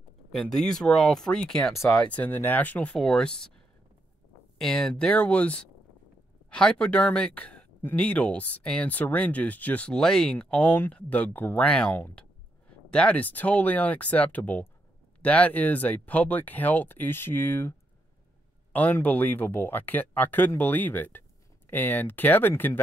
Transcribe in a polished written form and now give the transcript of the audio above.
And these were all free campsites in the national forests. And there was hypodermic needles and syringes just laying on the ground. That is totally unacceptable. That is a public health issue. Unbelievable. I couldn't believe it. And Kevin can